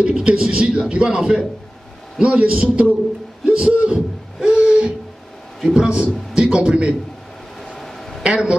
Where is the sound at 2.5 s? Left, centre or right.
Right.